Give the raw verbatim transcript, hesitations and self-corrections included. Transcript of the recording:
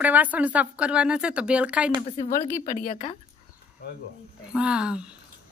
આપણે વાસણ સાફ કરવાના છે તો ભેળ ખાઈને પછી વળગી પડીએ કા. હા.